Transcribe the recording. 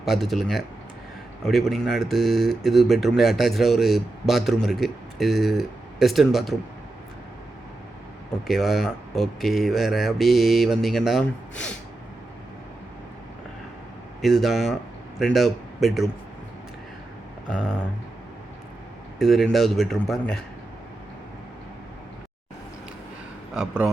பார்த்து சொல்லுங்கள். அப்படியே போனீங்கன்னா அடுத்து இது பெட்ரூம்லேயே அட்டாச்சாக ஒரு பாத்ரூம் இருக்குது. இது வெஸ்டர்ன் பாத்ரூம். ஓகேவா? ஓகே. வேறு அப்படியே வந்தீங்கன்னா இதுதான் ரெண்டாவது பெட்ரூம். இது ரெண்டாவது பெட்ரூம் பாருங்கள். அப்புறம்.